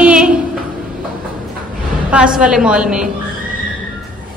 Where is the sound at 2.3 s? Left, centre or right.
Centre.